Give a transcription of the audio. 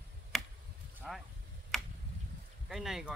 Đấy. Cây này gọi.